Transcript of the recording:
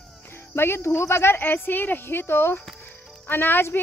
बाकी धूप अगर ऐसी ही रही तो अनाज भी।